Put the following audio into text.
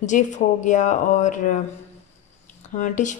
GIF हो गया और डिश।